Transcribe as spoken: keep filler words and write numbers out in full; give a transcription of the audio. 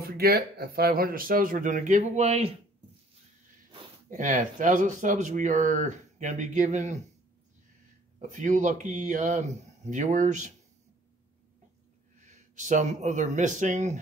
Don't forget, at five hundred subs, we're doing a giveaway. And at a thousand subs, we are gonna be giving a few lucky um, viewers some of their missing.